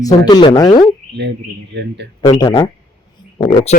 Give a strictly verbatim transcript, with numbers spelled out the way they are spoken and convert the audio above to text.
సొంత ఇల్లేనా ఇది? లేదు, రెంట్. రెంటేనా? ఒకసారి.